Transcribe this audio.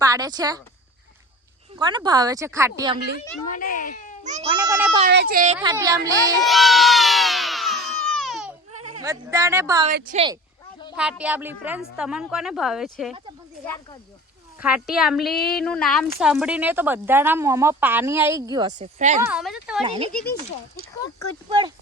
પાડે છે. કોને ભાવે છે ખાટી આંબલી? કોને કોને ભાવે છે ખાટી આંબલી? બધાને ભાવે છે ખાટી આંબલી. ફ્રેન્ડ્સ, તમને કોને ભાવે છે ખાટી આંબલીનું નામ સાંભળીને તો બધાના મોંમાં પાણી આવી ગયું હશે ફ્રેન્ડ્સ. અમે તો તોડી લીધી બી છે.